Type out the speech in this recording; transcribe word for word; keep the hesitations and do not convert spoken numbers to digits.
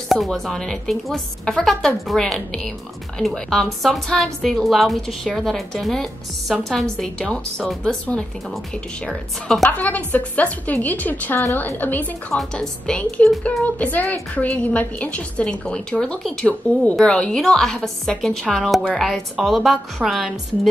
Was on it. I think it was, I forgot the brand name. Anyway, um, sometimes they allow me to share that I've done it. Sometimes they don't. So this one, I think I'm okay to share it. So after having success with your YouTube channel and amazing contents, thank you, girl. Is there a career you might be interested in going to or looking to? Oh, girl, you know I have a second channel where I, it's all about crimes,